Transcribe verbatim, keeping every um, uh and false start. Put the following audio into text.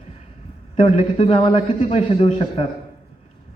ते म्हटले की तुम्ही आम्हाला किती पैसे देऊ शकतात?